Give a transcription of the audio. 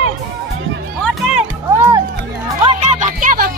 और।